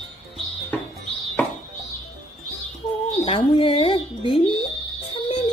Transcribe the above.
나무에 매미, 참매미.